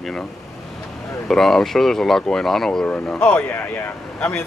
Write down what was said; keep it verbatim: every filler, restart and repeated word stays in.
You know. But I'm sure there's a lot going on over there right now. Oh yeah, yeah. I mean.